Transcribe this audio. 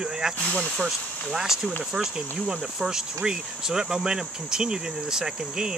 After you won the last two in the first game, you won the first three, so that momentum continued into the second game.